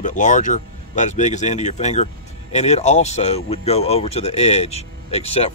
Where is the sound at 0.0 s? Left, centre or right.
Left.